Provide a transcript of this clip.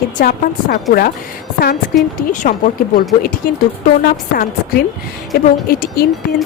Japan sakura সানস্ক্রিনটি সম্পর্কে বলবো। এটি কিন্তু tone up sunscreen এবং এটি ইন্টেন্স।